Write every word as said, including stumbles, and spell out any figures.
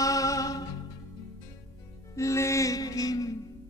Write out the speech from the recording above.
लेकिन।